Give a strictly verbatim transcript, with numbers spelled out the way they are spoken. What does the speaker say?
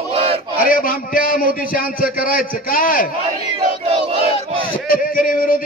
अरे भामट्या मोदी शहांचं करायचं काय? शेतकरी विरोधी.